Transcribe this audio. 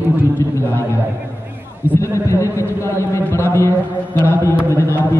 चुन चुन के लाया गया है। इसलिए मैं पहले कह चुका, ये मैच बड़ा भी है, कड़ा भी है, मजेदार भी।